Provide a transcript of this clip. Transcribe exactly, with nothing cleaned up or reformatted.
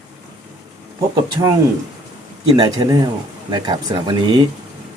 พบกับช่อง จินดาชาแนลนะครับสำหรับวันนี้